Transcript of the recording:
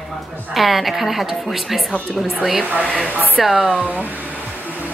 And I kind of had to force myself to go to sleep. So.